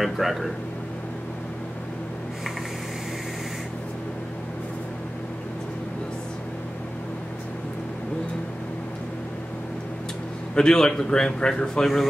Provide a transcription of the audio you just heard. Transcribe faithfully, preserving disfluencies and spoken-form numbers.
Graham cracker. I do like the graham cracker flavor.